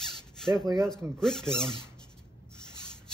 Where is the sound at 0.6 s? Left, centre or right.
Centre.